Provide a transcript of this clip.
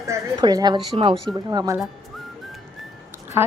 पुढल्या वर्षी मावशी बनव आम्हाला. हा.